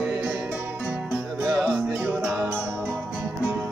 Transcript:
Me hace llorar.